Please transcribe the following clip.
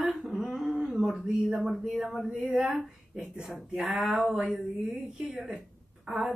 Mordida, mordida, mordida. Este Santiago, yo dije, yo les.